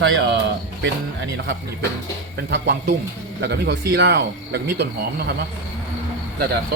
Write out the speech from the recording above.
ใส่เป็นอันนี้นะครับนี่เป็นผักกวางตุ้งแล้วก็มีผักชีลาวแล้วก็มีต้นหอมนะครับเนาะ แล้วก็